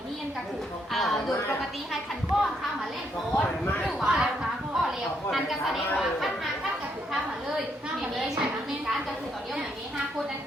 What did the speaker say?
เนียนก็คือ โดยปกติให้ขันข้อนเข้ามาเล่นก่อนหรือว่าข้อแล้วหันก็แสดงว่าขั้นห้าขั้นก็คือเข้ามาเลยแม่ใช้วิธีการก็คือตอนเดียวแม่ห้าคนนั้น